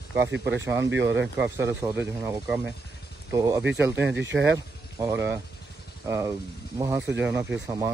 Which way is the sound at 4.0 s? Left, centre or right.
Right.